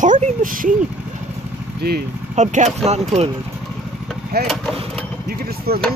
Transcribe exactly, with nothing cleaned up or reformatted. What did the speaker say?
Party machine. Dude. Hubcaps not included. Hey, you could just throw them.